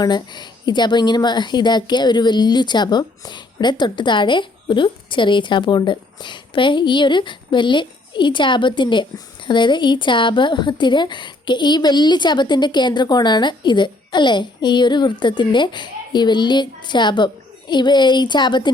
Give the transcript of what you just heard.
ഈ ചാപം ഇങ്ങനെ ഇതാക്കിയ ഒരു വലിയ ചാപം, ഇവിടെ തൊട്ട് താഴെ ഒരു ചെറിയ ചാപമുണ്ട്. അപ്പോൾ ഈ ഒരു വലിയ ഈ ചാപത്തിന്റെ, അതായത് ഈ ചാപത്തിന്, ഈ വലിയ ചാപത്തിന്റെ കേന്ദ്രകോണാണ് ഇത് അല്ലേ? ഈ ഒരു വൃത്തത്തിന്റെ ഈ വലിയ ചാപം, ഈ ചാപത്തിന്റെ.